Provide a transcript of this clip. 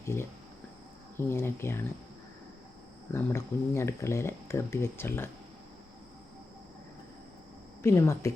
ഇങ്ങനെയൊക്കെയാണ് നമ്മുടെ കുഞ്ഞടുക്കളയിലെ ധൃതി വെച്ചുള്ള. പിന്നെ മത്തി.